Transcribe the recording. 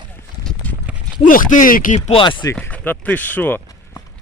Ух ти, який пасік! Та ти що?